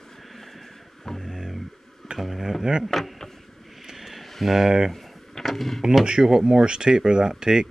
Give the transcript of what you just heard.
Coming out there. Now, I'm not sure what Morse taper that